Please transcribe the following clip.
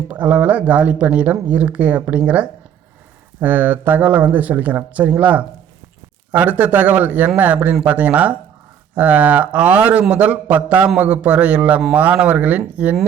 அளவில் காலி பணியிடம் இருக்குது அப்படிங்கிற தகவலை வந்து சொல்லிக்கிறேன். சரிங்களா? அடுத்த தகவல் என்ன அப்படின்னு பார்த்தீங்கன்னா, 6 முதல் 10ஆம் வகுப்பு வரை உள்ள மாணவர்களின்.